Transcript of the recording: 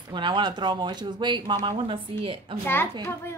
When I want to throw them away, she goes, "Wait, Mom, I want to see it." I'm like, okay. That's probably.